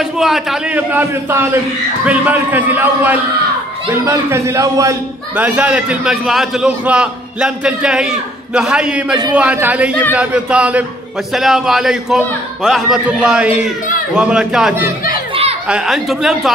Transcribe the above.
مجموعة علي بن أبي طالب بالمركز الأول، بالمركز الأول. ما زالت المجموعات الأخرى لم تنتهي. نحيي مجموعة علي بن أبي طالب، والسلام عليكم ورحمة الله وبركاته. أنتم لم.